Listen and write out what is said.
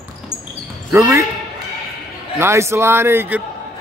Good read. Nice, Alani. Good.